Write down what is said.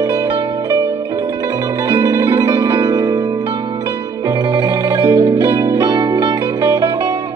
(no speech)